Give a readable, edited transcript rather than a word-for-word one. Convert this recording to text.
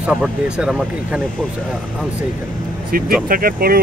Support দিয়েছে আর আমাকে এখানে আনছে। এখানে সিদ্দিক থাকার পরেও।